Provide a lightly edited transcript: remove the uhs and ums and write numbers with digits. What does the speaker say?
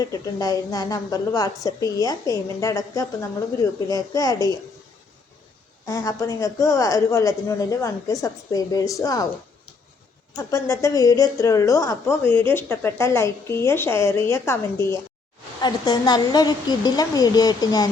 ഇട്ടിട്ടുണ്ടായിരുന്നു. ആ നമ്പറിൽ വാട്സപ്പ് ചെയ്യുക, പേയ്മെൻറ്റ് അടക്കുക. അപ്പോൾ നമ്മൾ ഗ്രൂപ്പിലേക്ക് ആഡ് ചെയ്യും. അപ്പോൾ നിങ്ങൾക്ക് ഒരു കൊല്ലത്തിനുള്ളിൽ 1K സബ്സ്ക്രൈബേഴ്സും ആവും. അപ്പോൾ ഇന്നത്തെ വീഡിയോ ഇത്രയേ ഉള്ളൂ. അപ്പോൾ വീഡിയോ ഇഷ്ടപ്പെട്ടാൽ ലൈക്ക് ചെയ്യുക, ഷെയർ ചെയ്യുക, കമൻറ്റ് ചെയ്യുക. അടുത്തത് നല്ലൊരു കിടിലം വീഡിയോ ആയിട്ട് ഞാൻ.